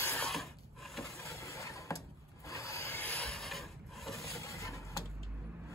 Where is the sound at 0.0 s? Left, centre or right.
Centre.